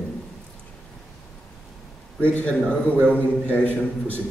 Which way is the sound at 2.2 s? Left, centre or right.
Left.